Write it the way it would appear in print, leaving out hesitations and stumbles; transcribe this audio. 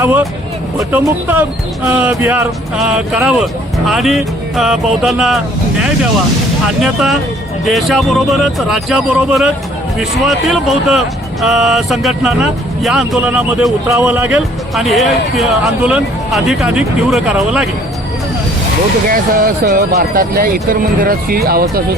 भटमुक्त विहार करावं आणि बौद्धांना न्याय द्यावा. अन्यथा देशाबरोबरच, राज्याबरोबरच विश्वातील बौद्ध संघटनांना या आंदोलनामध्ये उतरावं लागेल आणि हे आंदोलन अधिकाधिक तीव्र करावं लागेल. बोधगयासह भारतातल्या इतर मंदिराची अवस्था.